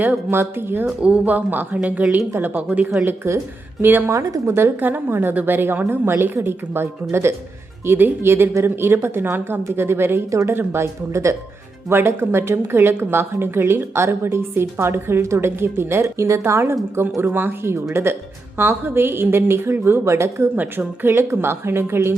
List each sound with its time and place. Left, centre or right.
0.3 s speech: right
0.9 s speech: centre
3.2 s speech: right
3.8 s speech: right
4.1 s speech: right
20.6 s speech: right